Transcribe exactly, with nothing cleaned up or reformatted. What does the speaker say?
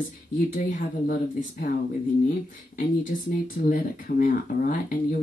You do have a lot of this power within you, and you just need to let it come out, all right? And you'll